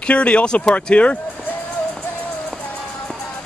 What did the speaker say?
Security also parked here.